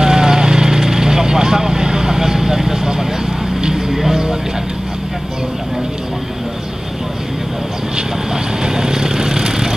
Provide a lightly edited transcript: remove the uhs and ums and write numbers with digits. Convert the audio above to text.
Buka puasa waktu itu tanggal 19 Ramadan, Pak Bupati hadir. Aku kan.